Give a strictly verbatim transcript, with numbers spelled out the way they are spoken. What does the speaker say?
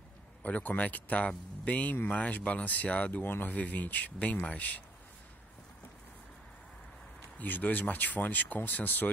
Olha como é que tá bem mais balanceado o Honor V vinte, bem mais. E os dois smartphones com sensores.